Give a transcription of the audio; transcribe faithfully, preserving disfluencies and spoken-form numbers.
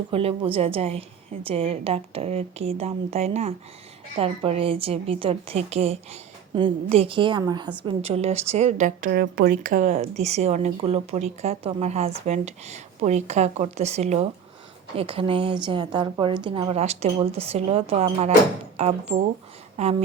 হলে বোঝা যায় যে ডাক্তারের কী দাম, তাই না? তারপরে যে ভিতর থেকে দেখে আমার হাজব্যান্ড চলে আসছে, ডাক্তারের পরীক্ষা দিছে, অনেকগুলো পরীক্ষা। তো আমার হাজব্যান্ড পরীক্ষা করতেছিল এখানে যে, তারপরের দিন আবার আসতে বলতেছিল। তো আমার আব্বু, আমি।